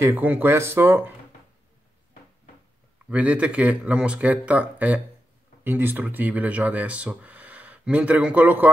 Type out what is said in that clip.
E con questo vedete che la moschetta è indistruttibile già adesso, mentre con quello qua